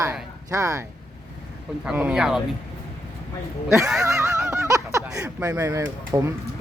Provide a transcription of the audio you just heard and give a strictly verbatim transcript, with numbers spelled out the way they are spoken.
ใช่ คนขับก็ไม่ยากหรอกนี่ คนขายเนี่ยขับได้ ไม่ไม่ไม่ผม